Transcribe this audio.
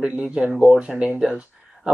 Religion, Gods and Angels.